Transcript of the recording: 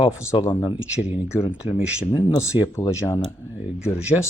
Hafıza alanlarının içeriğini görüntüleme işleminin nasıl yapılacağını göreceğiz.